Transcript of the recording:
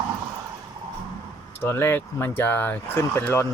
ตอนแรกมันจะขึ้นเป็นลอน